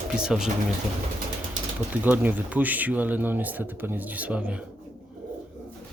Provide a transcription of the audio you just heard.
Pisał, żeby mnie to po tygodniu wypuścił, ale no niestety, panie Zdzisławie.